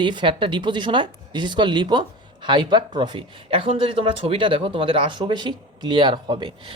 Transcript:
ফ্যাটটা deposition হয়, this is call lipo hypertrophy. এখন যদি তোমরা ছবিটা দেখো, তোমাদের আরও বেশি ক্লিয়ার হবে।